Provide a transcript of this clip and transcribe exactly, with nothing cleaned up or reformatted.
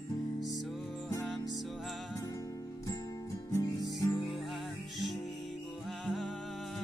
Soham Soham Soham Shivoham.